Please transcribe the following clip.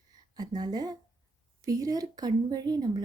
அதனால பிறர் கண் வழி நம்மளை.